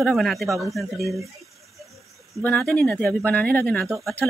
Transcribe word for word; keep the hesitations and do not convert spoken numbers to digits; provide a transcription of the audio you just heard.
थोड़ा बनाते बाबू के साथ रील्स बनाते नहीं ना थे, अभी बनाने लगे ना तो अच्छा।